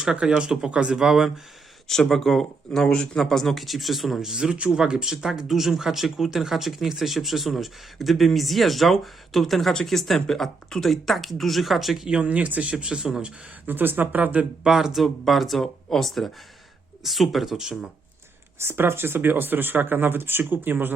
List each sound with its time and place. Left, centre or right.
0.2 s speech: centre
1.0 s speech: centre
1.9 s speech: centre
12.0 s speech: right
12.8 s speech: centre
13.7 s speech: right
14.6 s speech: centre
18.6 s speech: right